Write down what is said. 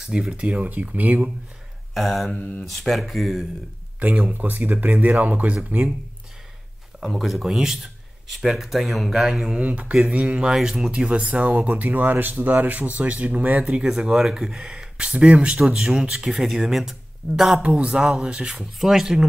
Se divertiram aqui comigo. Espero que tenham conseguido aprender alguma coisa comigo, alguma coisa com isto. Espero que tenham ganho um bocadinho mais de motivação a continuar a estudar as funções trigonométricas, agora que percebemos todos juntos que efetivamente dá para usá-las, as funções trigonométricas.